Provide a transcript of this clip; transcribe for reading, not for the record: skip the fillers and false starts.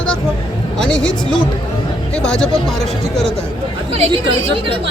दाखवा. आणि हीच लूट हे भाजप महाराष्ट्राची करत आहे. पण एकीकडे.